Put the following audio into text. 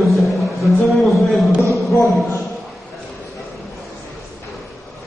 Se za Crvenu zvezdu Gordić.